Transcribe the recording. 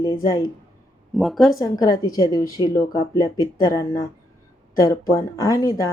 जाईल. मकर संक्रांतीच्या दिवशी लोक आपल्या पितरांना तर्पण आणि दान.